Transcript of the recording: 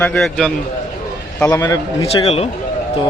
আগে একজন তালা মেরে নিচে গেল, তো।